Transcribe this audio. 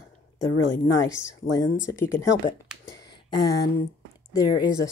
the really nice lens if you can help it. And there is a